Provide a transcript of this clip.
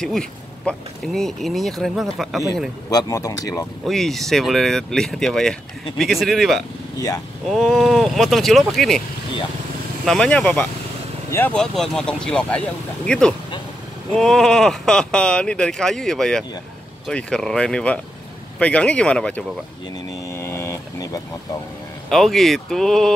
Wih, Pak, ininya keren banget, Pak. Apanya nih? Buat motong cilok. Wih, saya boleh lihat ya, Pak ya. Bikin sendiri, Pak? Iya. Oh, motong cilok pakai ini? Iya. Namanya apa, Pak? Ya, buat motong cilok aja udah. Gitu? Wow, ini dari kayu ya, Pak ya? Iya. Wih, keren nih, Pak. Pegangnya gimana, Pak? Coba, Pak. Ini nih, ini buat motongnya. Oh, gitu.